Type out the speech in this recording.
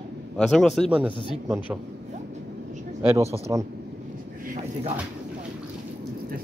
Da ist irgendwas Silbernes, das sieht man schon. Ey, du hast was dran. Scheißegal.